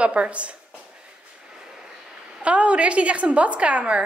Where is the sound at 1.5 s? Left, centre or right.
Centre.